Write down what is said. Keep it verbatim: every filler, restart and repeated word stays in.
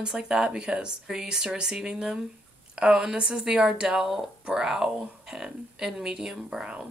Like that because you're used to receiving them. Oh, and this is the Ardell Brow Pen in medium brown.